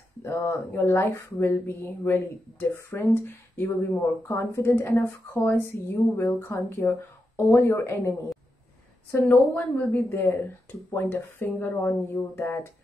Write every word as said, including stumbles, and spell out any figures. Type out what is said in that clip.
Uh, your life will be really different. You will be more confident, and of course you will conquer all your enemies. So no one will be there to point a finger on you that.